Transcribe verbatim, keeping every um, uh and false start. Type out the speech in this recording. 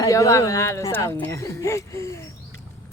ပြောပါမလားလို့စောင့်နေ။